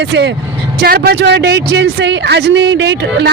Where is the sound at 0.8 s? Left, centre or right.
Right.